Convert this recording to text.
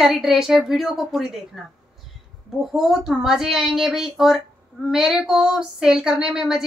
प्यारी ड्रेस है, वीडियो को पूरी देखना, बहुत मजे आएंगे भाई। और मेरे को सेल करने में मजे।